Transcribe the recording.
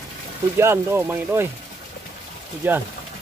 Hujan tuh Mang Idoy. Hujan.